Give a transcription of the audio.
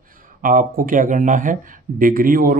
आपको क्या करना है, डिग्री और